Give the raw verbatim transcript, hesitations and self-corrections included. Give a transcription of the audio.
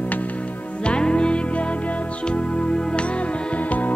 Za njega ga čuvala.